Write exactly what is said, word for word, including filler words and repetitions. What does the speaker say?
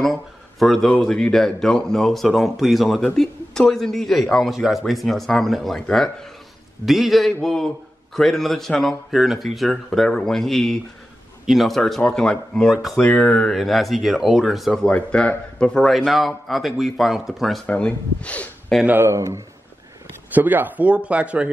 For those of you that don't know, so don't, please don't look up D Toys and D J. I don't want you guys wasting your time and nothing like that. D J will create another channel here in the future, whatever, when he, you know, start talking like more clear and as he get older and stuff like that. But for right now, I think we fine with the Prince family. And um, so we got four plaques right here.